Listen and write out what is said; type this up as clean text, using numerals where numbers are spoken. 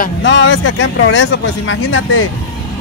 No, es que acá en Progreso, pues imagínate.